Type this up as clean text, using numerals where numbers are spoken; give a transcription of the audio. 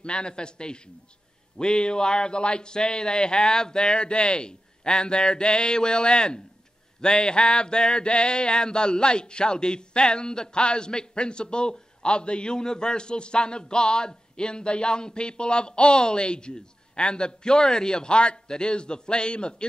Manifestations. We who are of the light say they have their day, and their day will end. They have their day, and the light shall defend the cosmic principle of the universal Son of God in the young people of all ages, and the purity of heart that is the flame of